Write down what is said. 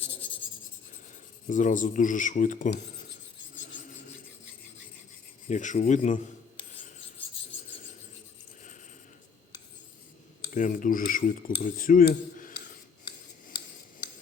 Зразу дуже швидко, якщо видно, прям дуже швидко працює.